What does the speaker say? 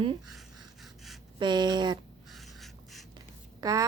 8 9